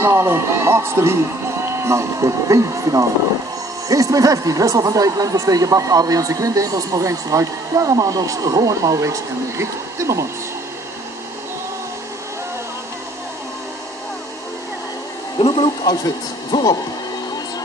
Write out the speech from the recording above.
Finale, laatste vier naar de B-finale. Race nummer 15, Wessel van Dijk, Len Verstegen, Bart Adriaanse, Quint Demers, Marijn Struik, Jara Maanders, Rowan Maurits en Rick Timmermans. De Look Look outfit voorop.